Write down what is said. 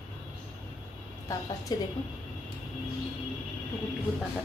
তাকাচ্ছে দেখুন, টুকুর টুকুর তাকাচ্ছে।